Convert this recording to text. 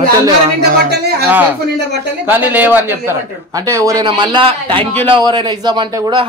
కానీ లేవని చెప్తారు. అంటే ఎవరైనా మళ్ళా thank యూలో ఎవరైనా ఇద్దామంటే కూడా.